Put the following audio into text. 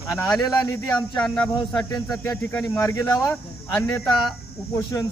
आणि आलेला निधी आमच्या अण्णाभाऊ साठेंचा त्या ठिकाणी मार्गी लावा, अन्यथा उपोषण.